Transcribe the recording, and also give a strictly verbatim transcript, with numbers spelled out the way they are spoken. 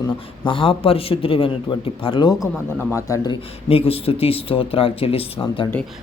మహాపరిశుద్ధుడైనటువంటి పరలోకమందున్న మా తండ్రి, నీకు స్తుతి స్తోత్రాలు చెల్లిస్తున్నాం తండ్రి.